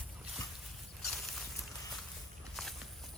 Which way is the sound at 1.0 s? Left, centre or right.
Centre.